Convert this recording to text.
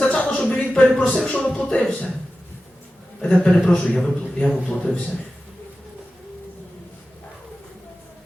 Вистачало, щоб він перепросив, що воплотився. Я перепрошую, я воплотився.